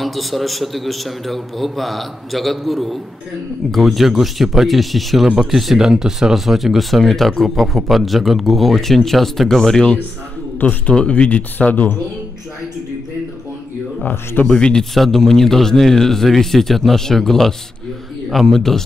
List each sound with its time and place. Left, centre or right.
0.0 s speech: centre
5.3 s speech: centre
10.9 s speech: left
11.5 s speech: left
14.4 s speech: centre